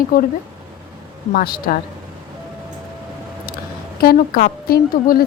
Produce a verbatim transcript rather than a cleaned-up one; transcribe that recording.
করবে? মাস্টার, কেন, কাপ্তেন তো বলে।